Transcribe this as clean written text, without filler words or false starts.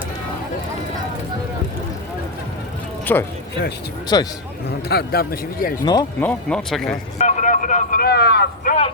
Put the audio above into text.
Cześć. Cześć. Cześć. No, dawno się widzieliśmy. No, czekaj. Raz, raz, raz, raz.